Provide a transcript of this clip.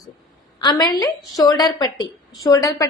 ಆಮೇಲೆ ಶೋಲ್ಡರ್ ಪಟ್ಟಿ. ಶೋಲ್ಡರ್ ಪಟ್ಟಿ.